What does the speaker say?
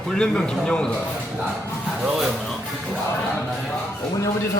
훈련병 김영호다. 뭐라고 영호야? 어머니 아버지.